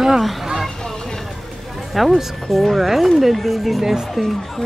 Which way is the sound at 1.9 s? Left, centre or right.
Centre.